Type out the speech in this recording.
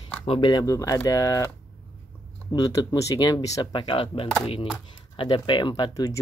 Mobil yang belum ada Bluetooth musiknya bisa pakai alat bantu ini. Ada P47.